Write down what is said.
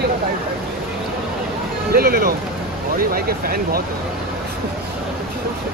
ले लो ले लो, गौरी भाई के फैन बहुत हैं।